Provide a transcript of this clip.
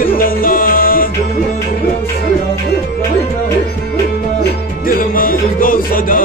اللہ۔ دل منٛز گوٚو صدا۔